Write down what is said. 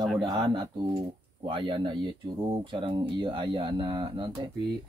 Mudah-mudahan atuh ku ayana ieu curug sareng ieu ayana naon teh? Kopi.